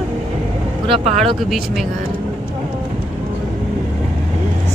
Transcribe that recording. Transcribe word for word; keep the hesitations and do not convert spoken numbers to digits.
पूरा पहाड़ों के बीच में घर।